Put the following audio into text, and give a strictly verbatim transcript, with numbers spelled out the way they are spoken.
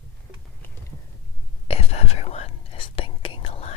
If everyone is thinking alike.